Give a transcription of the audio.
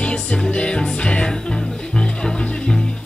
You sitting there and stare.